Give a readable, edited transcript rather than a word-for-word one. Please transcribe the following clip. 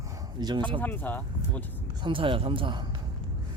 이정현 3, 3, 4 두 번 쳤습니다. 3, 4야 3, 4.